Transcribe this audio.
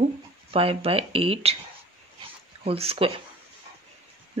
Pi by 8 whole square.